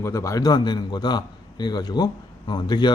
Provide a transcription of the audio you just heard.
거다, 말도 안 되는 거다. 그래가지고 늑야.